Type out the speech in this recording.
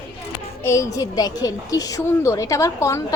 এই যে দেখেন কি সুন্দর, এটা আবার।